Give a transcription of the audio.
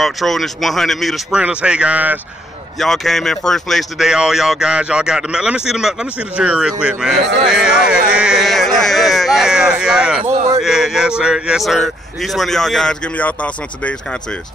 Trojans 100-meter sprinters. Hey guys, y'all came in first place today. All y'all guys, y'all got the medal. Let me see the jury real quick, man. Yeah, yes sir, yes sir. Each one of y'all guys, give me y'all thoughts on today's contest.